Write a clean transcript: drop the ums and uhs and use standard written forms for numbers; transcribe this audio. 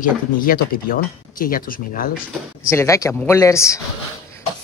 Για την υγεία των παιδιών και για τους μεγάλους. Ζελεδάκια Μόλερς.